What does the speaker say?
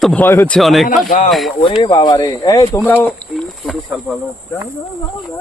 তো ভয় হচ্ছে অনেক। ওরে বাবা রে, এই তোমরাও এই ছোট শাল পালো।